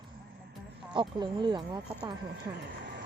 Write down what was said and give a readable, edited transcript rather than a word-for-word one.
ออกเหลืองๆแล้วก็ตาห่างๆ